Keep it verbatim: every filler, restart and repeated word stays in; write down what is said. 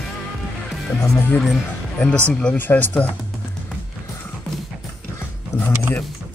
Dann haben wir hier den Anderson, glaube ich, heißt er. Dann haben wir hier